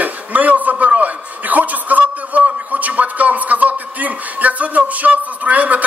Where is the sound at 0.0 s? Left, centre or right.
Right.